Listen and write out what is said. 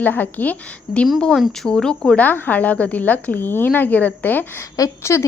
ಹಾಕಿ. ದಿಂಬು ಒಂಚೂರು ಕೂಡ ಹಾಳಾಗೋದಿಲ್ಲ, ಕ್ಲೀನಾಗಿರುತ್ತೆ ಹೆಚ್ಚು.